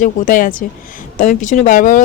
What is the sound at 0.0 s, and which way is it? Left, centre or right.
Speech, left.